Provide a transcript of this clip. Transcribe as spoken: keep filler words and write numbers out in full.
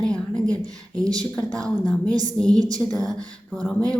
അങ്ങനെയാണെങ്കിൽ യേശു കർത്താവ് നമ്മെ സ്നേഹിച്ചത് പുറമേ.